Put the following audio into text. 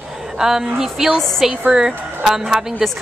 He feels safer having this